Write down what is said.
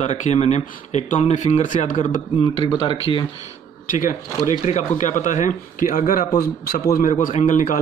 रखी है मैंने। एक तो हमने फिंगर से याद कर ट्रिक बता रखी है, ठीक है। और एक ट्रिक आपको क्या पता है कि अगर आप सपोज मेरे पास एंगल निकाल।